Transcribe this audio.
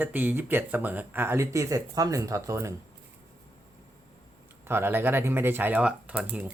จะตี27เสมอ อ่ะอลิสตีเสร็จคว่ำหนึ่งถอด soul หนึ่ง ถอดอะไรก็ได้ที่ไม่ได้ใช้แล้วอะถอดฮิว